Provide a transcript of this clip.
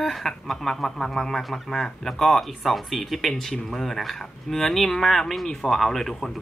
กมากมากมากมากมากมากมากมากแล้วก็อีก 2 สีที่เป็น shimmer นะครับ เนื้อนิ่มมากไม่มี fall out เลยทุกคนดู